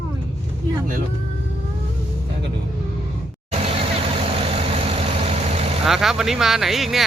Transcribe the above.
นั่งเลยลูก นั่งก็ดู ครับวันนี้มาไหนอีกเนี่ย?